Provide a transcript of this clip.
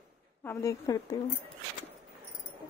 आप देख सकते हो।